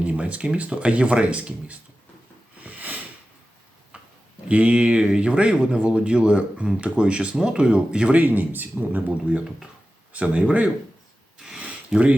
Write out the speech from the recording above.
Німецьке місто, а єврейське місто. І євреї, вони володіли такою чеснотою, євреї-німці. Ну, не буду я тут все на євреїв. Євреї.